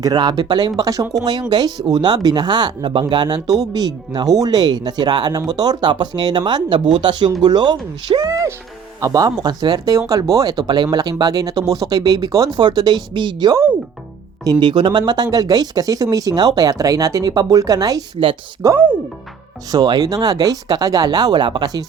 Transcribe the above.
Grabe pala yung bakasyon ko ngayon, guys. Una, binaha, nabangga ng tubig, nahuli, nasiraan ng motor, tapos ngayon naman, nabutas yung gulong. Sheesh! Aba, mukhang swerte yung kalbo. Ito pala yung malaking bagay na tumusok kay Baby Con for today's video. Hindi ko naman matanggal, guys, kasi sumisingaw, kaya try natin ipabulkanize. Let's go! So ayun na nga guys, kakagala, wala pa kasing